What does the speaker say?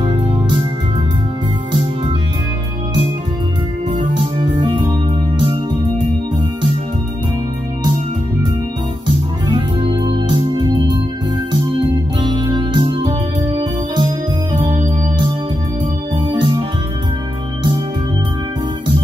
(no speech)